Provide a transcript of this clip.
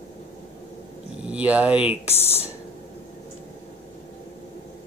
Yikes.